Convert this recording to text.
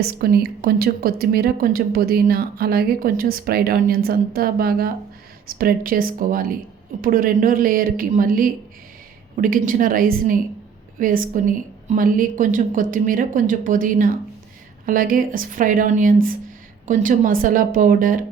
వేసుకుని కొంచెం కొత్తిమీర, కొంచెం పుదీనా, అలాగే కొంచెం ఫ్రైడ్ ఆనియన్స్ అంతా బాగా స్ప్రెడ్ చేసుకోవాలి. ఇప్పుడు రెండో లేయర్కి మళ్ళీ ఉడికించిన రైస్ని వేసుకుని మళ్ళీ కొంచెం కొత్తిమీర, కొంచెం పుదీనా, అలాగే ఫ్రైడ్ ఆనియన్స్, కొంచెం మసాలా పౌడర్.